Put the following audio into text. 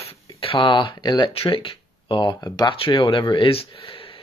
Car electric or a battery or whatever it is.